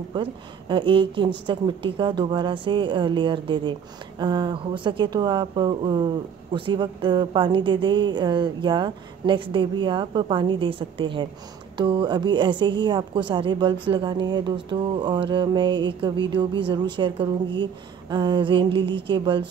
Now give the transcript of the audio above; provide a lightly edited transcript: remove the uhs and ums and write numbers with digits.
ऊपर 1 इंच तक मिट्टी का दोबारा से लेयर दे दें। हो सके तो आप उसी वक्त पानी दे दें या नेक्स्ट डे भी आप पानी दे सकते हैं। तो अभी ऐसे ही आपको सारे बल्ब्स लगाने हैं दोस्तों, और मैं एक वीडियो भी ज़रूर शेयर करूँगी रेन लिली के बल्ब्स।